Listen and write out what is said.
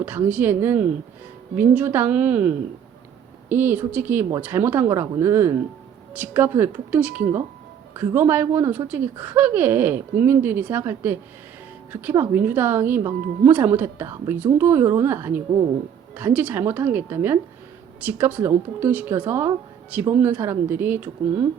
당시에는 민주당이 솔직히 뭐 잘못한 거라고는 집값을 폭등시킨 거? 그거 말고는 솔직히 크게 국민들이 생각할 때 그렇게 막 민주당이 막 너무 잘못했다 뭐 이 정도 여론은 아니고, 단지 잘못한 게 있다면 집값을 너무 폭등시켜서 집 없는 사람들이 조금